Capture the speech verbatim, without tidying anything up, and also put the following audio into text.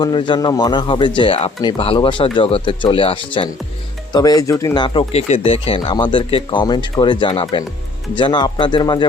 জন্য মনে হবে যে আপনি ভালোবাসার জগতে চলে আসছেন। তবে এই জুটি নাটক কে কে দেখেন, আমাদেরকে কমেন্ট করে জানাবেন, যেন আপনাদের মাঝে।